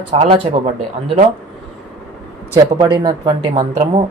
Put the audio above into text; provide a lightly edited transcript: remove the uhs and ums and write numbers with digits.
చాలా చెప్పబడ్డాయి. అందులో చెప్పబడినటువంటి మంత్రము.